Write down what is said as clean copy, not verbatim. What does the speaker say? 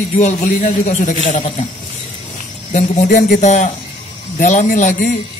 Jual belinya juga sudah kita dapatkan. Dan kemudian kita dalami lagi.